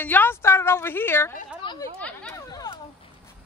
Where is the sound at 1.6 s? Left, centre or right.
Centre.